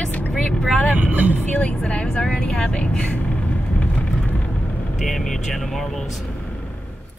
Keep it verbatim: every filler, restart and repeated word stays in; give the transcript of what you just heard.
Just re- brought up the feelings that I was already having. Damn you, Jenna Marbles.